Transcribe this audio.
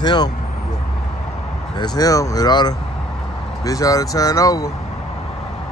Him. That's him. It oughta, bitch oughta turn over.